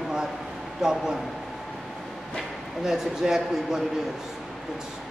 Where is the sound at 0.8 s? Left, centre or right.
Centre.